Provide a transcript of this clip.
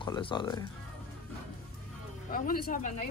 Colours are they? I want it to have my name.